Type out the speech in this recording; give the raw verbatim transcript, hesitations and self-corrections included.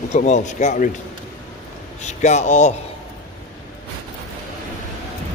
Look at them all scattering. Scatter.